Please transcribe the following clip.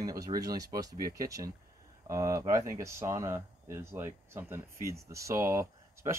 That was originally supposed to be a kitchen, but I think a sauna is like something that feeds the soul, especially.